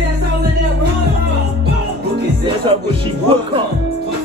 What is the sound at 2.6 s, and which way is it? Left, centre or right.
Speech, centre.